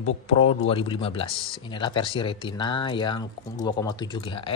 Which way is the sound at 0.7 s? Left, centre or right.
Centre.